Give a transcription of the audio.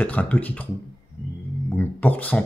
Peut-être un petit trou, ou une porte sans